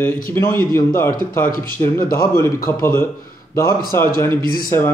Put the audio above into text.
2017 yılında artık takipçilerimle daha böyle bir kapalı, daha bir sadece hani bizi seven